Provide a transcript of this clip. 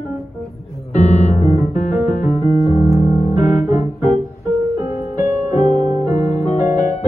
(no speech)